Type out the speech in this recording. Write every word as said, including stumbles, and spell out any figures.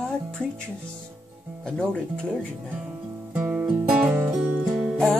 Preaches, a noted clergyman.